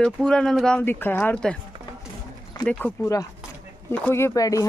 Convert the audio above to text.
पूरा नंदगांव दिखा है हर तक, देखो पूरा, देखो ये पैड़ी है।